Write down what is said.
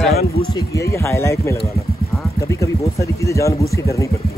जानबूझ के किया ये हाईलाइट में लगाना। हाँ? कभी कभी बहुत सारी चीजें जानबूझ के करनी पड़ती हैं।